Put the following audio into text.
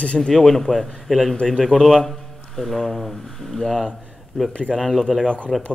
Ese sentido, bueno, pues el Ayuntamiento de Córdoba, ya lo explicarán los delegados correspondientes.